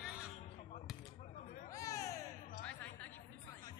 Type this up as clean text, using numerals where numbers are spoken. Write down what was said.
Mas aí tá difícil aí.